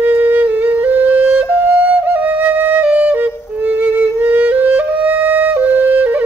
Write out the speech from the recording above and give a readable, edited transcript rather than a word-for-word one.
(no speech)